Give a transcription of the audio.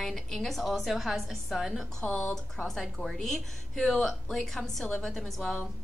Angus also has a son called Cross-Eyed Gordie, who like comes to live with him as well.